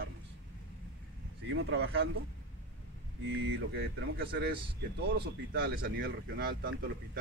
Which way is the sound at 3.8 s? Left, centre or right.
Right.